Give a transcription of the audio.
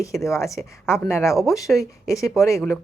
লিখে দেওয়া আছে। আপনারা অবশ্যই এসে পরে এগুলো।